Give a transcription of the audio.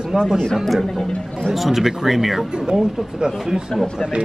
This one's a bit creamier.